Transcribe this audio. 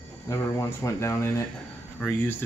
Never once went down in it or used it.